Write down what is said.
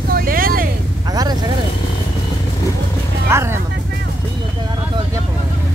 Dele. Agárrese, agárrese. Agárrese, mamá. Sí, yo te agarro todo el tiempo, mamá.